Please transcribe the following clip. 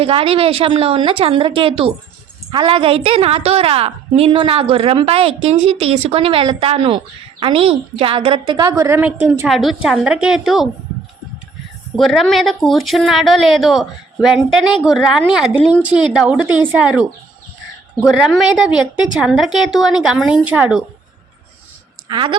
బిచ్చగాడి వేషంలో ఉన్న చంద్రకేతు. అలాగైతే నాతో రా, నిన్ను నా గుర్రంపై ఎక్కించి తీసుకొని వెళతాను అని జాగ్రత్తగా గుర్రం ఎక్కించాడు. చంద్రకేతు గుర్రం మీద కూర్చున్నాడో లేదో వెంటనే గుర్రాన్ని అదిలించి దౌడు తీశారు. గుర్రం మీద వ్యక్తి చంద్రకేతు అని గమనించాడు. ఆగ.